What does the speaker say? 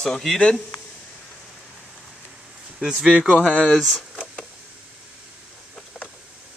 Also heated. This vehicle has